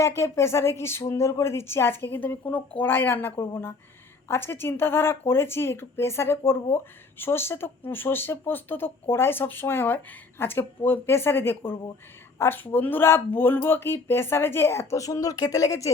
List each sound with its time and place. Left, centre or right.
0.0 s speech: left